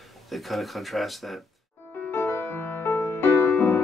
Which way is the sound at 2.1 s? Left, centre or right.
Left.